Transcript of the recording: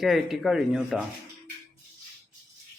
കയറ്റി കഴിഞ്ഞു കേട്ടോ.